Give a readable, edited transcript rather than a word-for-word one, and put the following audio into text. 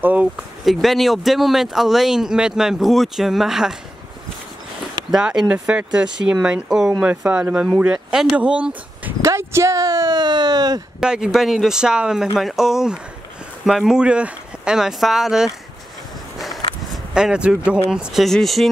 Ook. Ik ben hier op dit moment alleen met mijn broertje, maar daar in de verte zie je mijn oom, mijn vader, mijn moeder en de hond. Katje! Kijk, ik ben hier dus samen met mijn oom, mijn moeder en mijn vader. En natuurlijk de hond. Zoals jullie zien.